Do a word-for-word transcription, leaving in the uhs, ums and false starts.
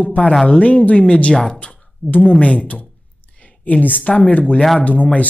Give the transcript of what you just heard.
Para além do imediato, do momento. Ele está mergulhado numa